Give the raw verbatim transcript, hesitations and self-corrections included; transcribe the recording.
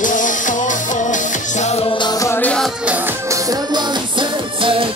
O, o, o, szalona wariatka, skradła mi serce.